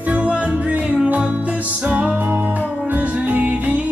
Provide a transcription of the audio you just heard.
You're wondering what this song is leading.